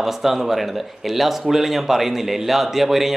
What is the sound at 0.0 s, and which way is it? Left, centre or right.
Speech, centre.